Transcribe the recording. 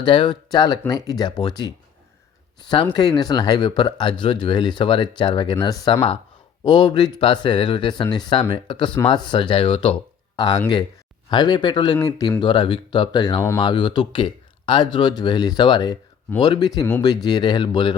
સર્જાયો, ચાલકને ઈજા પહોંચી. સામખેરી નેશનલ હાઈવે પર આજરોજ વહેલી સવારે 4 વાગ્યાના અરસામાં ઓવરબ્રિજ પાસે રેલવે સ્ટેશનની સામે અકસ્માત સર્જાયો હતો. આ અંગે હાઈવે પેટ્રોલિંગની ટીમ દ્વારા વિગતો આપતા જણાવવામાં આવ્યું હતું કે આજરોજ વહેલી સવારે મોરબીથી મુંબઈ જઈ રહેલ બોલેરો.